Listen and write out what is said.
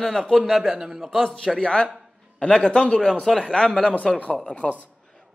أننا قلنا بأن من مقاصد الشريعة أنك تنظر إلى مصالح العامة لا مصالح الخاصة.